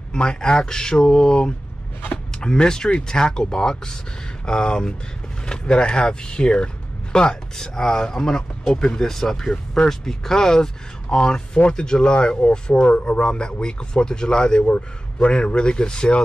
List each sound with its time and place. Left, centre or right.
0.1 s speech: left
9.0 s speech: centre; by 13.2 s left
13.2 s speech: centre